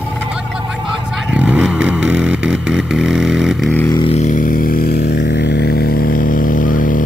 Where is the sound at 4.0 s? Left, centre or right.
Left.